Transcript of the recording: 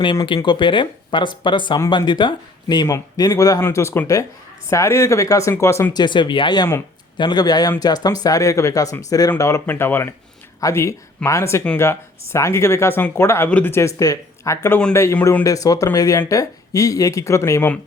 నియమంకి ఇంకో పేరే పరస్పర సంబంధిత నియమం. దీనికి ఉదాహరణ చూసుకుంటే శారీరక వికాసం కోసం చేసే వ్యాయామం, జనరల్గా వ్యాయామం చేస్తాం శారీరక వికాసం, శరీరం డెవలప్మెంట్ అవ్వాలని, అది మానసికంగా సాంఘిక వికాసం కూడా అభివృద్ధి చేస్తే అక్కడ ఉండే ఇముడి ఉండే సూత్రం ఏది అంటే ఈ ఏకీకృత నియమం.